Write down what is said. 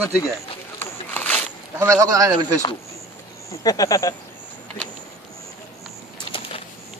تقعد. احنا يضحكون علينا بالفيسبوك.